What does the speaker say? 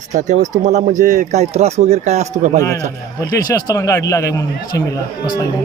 असता त्यावेळेस तुम्हाला म्हणजे काय त्रास वगैरे काय असतो का बैलाचा? नाही, पण टेन्शन असताना गाडी लागाय म्हणून सेमीला बसाय.